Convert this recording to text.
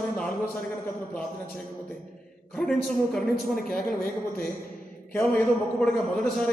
నాలుగోసారి కనుక అతను ప్రార్థన చేయకపోతే, కరుణించుము కరుణించుమని కేకలు వేయకపోతే, కేవలం ఏదో మొక్కుబడిగా మొదటిసారి.